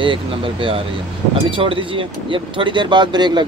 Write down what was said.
एक नंबर पे आ रही है। अभी छोड़ दीजिए, ये थोड़ी देर बाद ब्रेक लग।